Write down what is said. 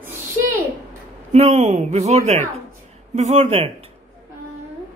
Shape. No, before that. Before that.